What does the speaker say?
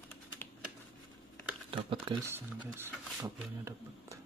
Dapat guys, ini guys, kabelnya dapat.